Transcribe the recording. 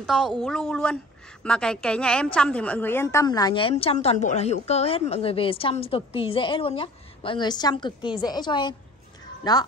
To ú lu luôn. Mà cái nhà em chăm thì mọi người yên tâm là nhà em chăm toàn bộ là hữu cơ hết, mọi người về chăm cực kỳ dễ luôn nhá. Mọi người chăm cực kỳ dễ cho em. Đó.